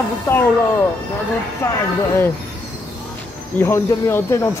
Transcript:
不到了，他说赞的哎，以后你就没有这种。